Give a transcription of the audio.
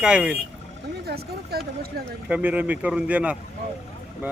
काय होईल? कमी जास्त करू काय तर बसल्या जागी. कमी रमी करून देणार.